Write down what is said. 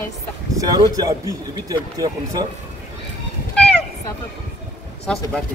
Serré, tu habilles et puis tu es comme ça. Ça fait pas. Ça, c'est pas.